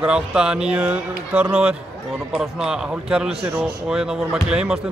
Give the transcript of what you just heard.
8-9 turnover og vorum bara svona hálfkærulausir og hérna vorum að gleyma stundum.